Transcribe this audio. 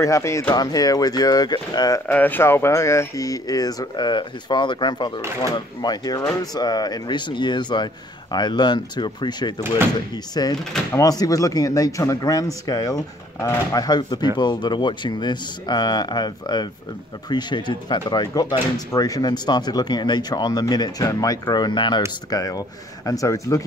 Very happy that I'm here with Jörg Schauberger. He is his father, grandfather was one of my heroes. In recent years, I learned to appreciate the words that he said. And whilst he was looking at nature on a grand scale, I hope the people that are watching this have appreciated the fact that I got that inspiration and started looking at nature on the miniature, micro and nano scale. And so it's looking